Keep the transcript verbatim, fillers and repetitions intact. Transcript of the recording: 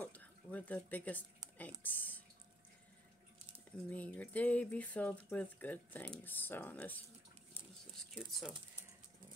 With the biggest eggs. May your day be filled with good things. So this, this is cute. So.